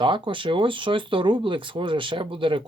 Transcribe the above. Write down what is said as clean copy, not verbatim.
Також і ось щось то рублик, схоже, ще буде.